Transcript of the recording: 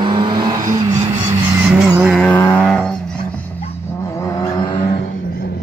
(no speech)